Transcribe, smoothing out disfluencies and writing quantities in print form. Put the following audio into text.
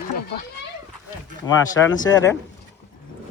વાસણ છે રે.